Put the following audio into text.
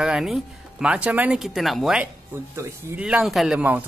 Sekarang ni macam mana kita nak buat untuk hilangkan lemau tu?